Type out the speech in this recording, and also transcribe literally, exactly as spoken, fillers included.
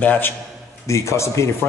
Match the custom painted front.